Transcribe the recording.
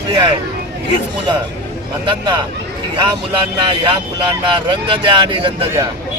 आहे. हीच मुलं म्हणतात ना की ह्या मुलांना, ह्या फुलांना रंग द्या आणि गंध द्या.